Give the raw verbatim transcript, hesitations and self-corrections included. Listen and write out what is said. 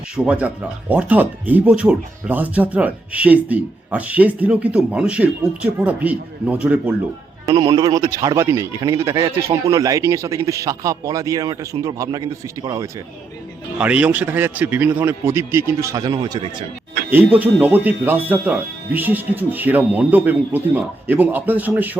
শোভাযাত্রা। অর্থাৎ এই বছর রাসযাত্রার শেষ দিন, আর শেষ দিনও কিন্তু মানুষের উপচে পড়া ভিড় নজরে পড়ল। কোনো মণ্ডপের মধ্যে ঝাড়বাতি নেই, এখানে কিন্তু দেখা যাচ্ছে সম্পূর্ণ লাইটিং এর সাথে কিন্তু শাখা পলা দিয়ে এরকম একটা সুন্দর ভাবনা কিন্তু সৃষ্টি করা হয়েছে। আর এই অংশে দেখা যাচ্ছে বিভিন্ন ধরনের প্রদীপ দিয়ে কিন্তু সাজানো হয়েছে, দেখছেন। এই বছর নবদ্বীপ রাসযাত্রার বিশেষ কিছু সেরা মণ্ডপ এবং প্রতিমা এবং আপনাদের সামনে।